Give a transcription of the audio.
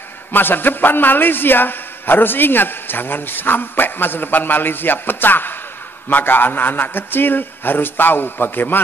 Masa depan Malaysia harus ingat, jangan sampai masa depan Malaysia pecah. Maka anak-anak kecil harus tahu bagaimana.